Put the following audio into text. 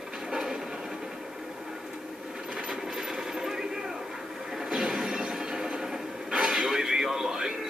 UAV online.